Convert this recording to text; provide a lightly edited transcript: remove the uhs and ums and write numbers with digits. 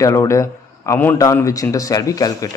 Allowed, amount on which interest shall be calculated.